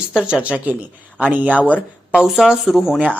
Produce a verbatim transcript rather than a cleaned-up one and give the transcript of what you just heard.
सविस्तर चर्चा केली आणि यावर पावसाळा सुरू होण्या.